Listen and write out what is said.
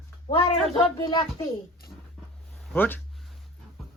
वाऱ्याला झोप बी लागते. उठ.